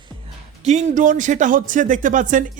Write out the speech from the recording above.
King drone সেটা হচ্ছে দেখতে পাচ্ছেন।